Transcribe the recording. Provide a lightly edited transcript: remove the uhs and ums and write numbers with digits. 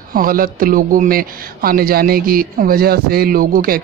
गलत लोगों में आने जाने की वजह से लोगों के।